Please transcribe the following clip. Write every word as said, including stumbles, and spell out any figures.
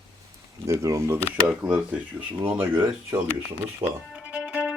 Nedir onun adı? Şarkıları seçiyorsunuz. Ona göre çalıyorsunuz falan.